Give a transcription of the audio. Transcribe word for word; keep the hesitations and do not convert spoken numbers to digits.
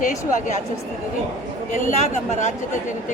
ವಿಶೇಷವಾಗಿ ಆಚರಿಸ್ತಿದ್ದೀವಿ. ಎಲ್ಲ ನಮ್ಮ ರಾಜ್ಯದ ಜನತೆ.